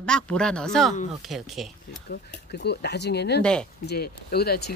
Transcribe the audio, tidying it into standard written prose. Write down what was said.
막 몰아넣어서. 오케이, 오케이. 그리고 나중에는 네. 이제 여기다 지금.